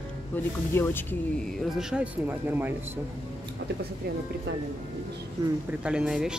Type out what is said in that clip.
Вроде как девочки разрешают снимать нормально все. А ты посмотри, она приталена, видишь? Приталенная вещь.